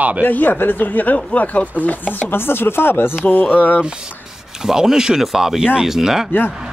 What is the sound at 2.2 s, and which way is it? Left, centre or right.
Speech, left.